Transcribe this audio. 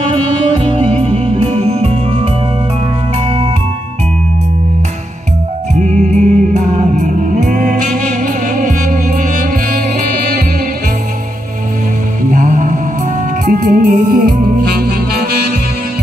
드릴 말인데 나 그대에게.